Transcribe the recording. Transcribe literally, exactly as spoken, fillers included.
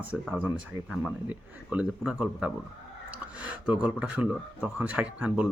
আছে, তার জন্য শাকিব খান বানাই দিয়ে বলে যে পুরো গল্পটা বলো। তো গল্পটা শুনলো, তখন শাকিব খান বলল।